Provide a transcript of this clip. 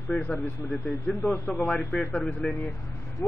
Paid service में देते हैं। जिन दोस्तों को हमारी पेड सर्विस लेनी है वो